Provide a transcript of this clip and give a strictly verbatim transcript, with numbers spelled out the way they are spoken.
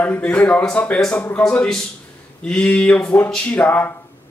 Bem legal nessa peça por causa disso. E eu vou tirar.